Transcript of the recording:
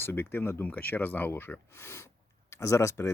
Суб'єктивна думка, ще раз наголошую. А зараз.